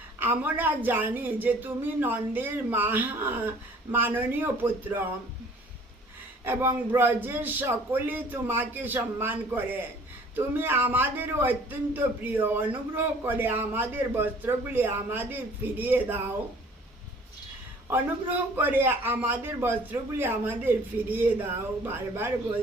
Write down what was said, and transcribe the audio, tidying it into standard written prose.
আমরা জানি যে তুমি নন্দের মহা মাননীয় পুত্র এবং ব্রজের সকলে তোমাকে সম্মান করে। তুমি আমাদেরও অত্যন্ত প্রিয়। অনুগ্রহ করে আমাদের বস্ত্রগুলি আমাদের ফিরিয়ে দাও। অনুগ্রহ করে আমাদের বস্ত্রগুলি আমাদের ফিরিয়ে দাও। বারবার।